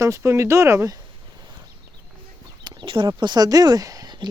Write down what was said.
Там з помідорами. Вчора посадили.